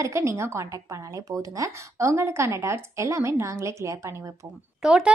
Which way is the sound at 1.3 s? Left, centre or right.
Right.